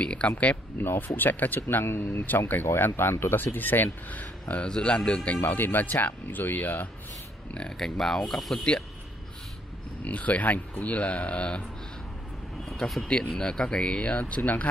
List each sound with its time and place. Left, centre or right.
0.0 s speech: left
0.7 s speech: left
4.6 s speech: centre
5.4 s speech: left
7.7 s speech: centre
10.0 s speech: left
12.6 s a sound: centre
13.3 s speech: centre; by 14.7 s left